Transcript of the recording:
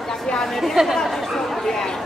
Já nevím, že to je.